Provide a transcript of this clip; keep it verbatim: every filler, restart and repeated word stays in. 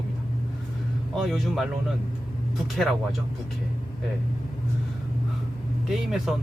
어, 요즘 말로는 부캐라고 하죠. 부캐. 예. 게임에선.